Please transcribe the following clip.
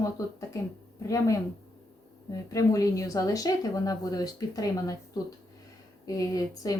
Тут таким пряму лінію залишити, вона буде ось підтримана тут цим.